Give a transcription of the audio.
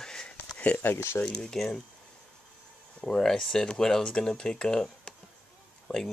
I can show you again where I said what I was gonna pick up. Like.